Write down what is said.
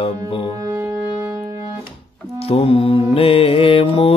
तुमने।